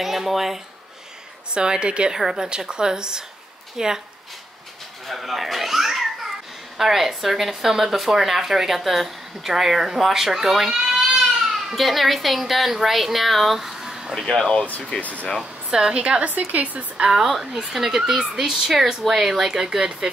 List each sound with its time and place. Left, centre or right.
0.0 s speech: centre
1.5 s a woman's voice: centre
2.1 s speech: centre
2.4 s speech: centre
5.0 s babbling: centre
6.8 s speech: centre
14.1 s speech: centre
15.0 s speech: left
15.7 s speech: centre
16.3 s a woman's voice: right
17.2 s speech: centre